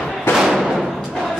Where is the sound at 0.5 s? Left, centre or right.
Centre.